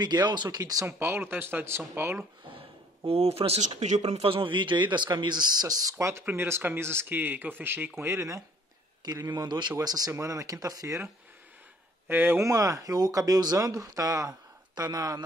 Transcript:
Miguel, sou aqui de São Paulo, tá? Estado de São Paulo. O Francisco pediu para me fazer um vídeo aí das camisas, as quatro primeiras camisas que eu fechei com ele, né? Que ele me mandou, chegou essa semana na quinta-feira. Uma eu acabei usando, tá.